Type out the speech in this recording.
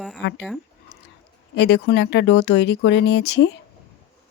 আটা। এ দেখুন, একটা ডো তৈরি করে নিয়েছি।